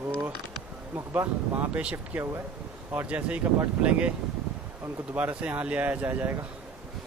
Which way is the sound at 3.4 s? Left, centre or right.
Right.